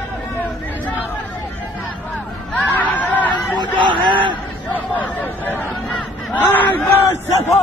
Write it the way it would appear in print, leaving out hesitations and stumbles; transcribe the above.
مجاهد. مرگ بر سپاه.